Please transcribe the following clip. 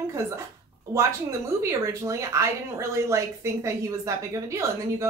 Because watching the movie originally, I didn't really like think that he was that big of a deal. And then you go